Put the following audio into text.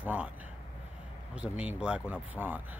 Front. That was a mean black one up front.